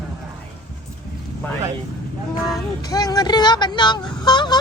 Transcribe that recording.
ไม่ งานแข่งเรือบ้านน้อง